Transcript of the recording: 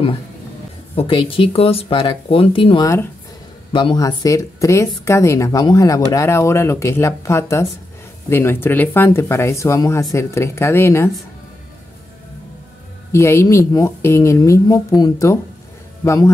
Ok chicos, para continuar vamos a hacer 3 cadenas. Vamos a elaborar ahora lo que es las patas de nuestro elefante. Para eso vamos a hacer 3 cadenas y ahí mismo, en el mismo punto, vamos